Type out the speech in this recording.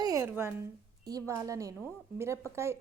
Everyone, ఇవాళ నేను మిరపకాయ.